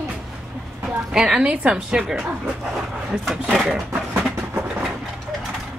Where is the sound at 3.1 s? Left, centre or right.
Centre.